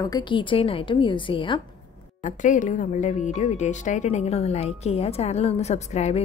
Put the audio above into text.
നമുക്ക് key chain ആയിട്ടും use ചെയ്യാം. അത്രയേ ഉള്ളൂ നമ്മളുടെ വീഡിയോ. വീഡിയോ ഇഷ്ടമായിട്ടുണ്ടെങ്കിൽ ഒന്ന് ലൈക്ക് ചെയ്യുക, ചാനൽ ഒന്ന് സബ്സ്ക്രൈബ്.